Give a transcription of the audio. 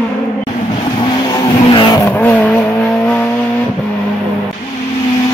(no speech)